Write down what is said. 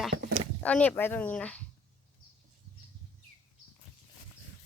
เราเหน็บไว้ตรงนี้นะ